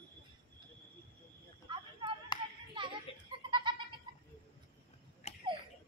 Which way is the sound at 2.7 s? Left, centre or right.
Right.